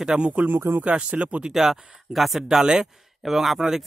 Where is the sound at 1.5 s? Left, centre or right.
Centre.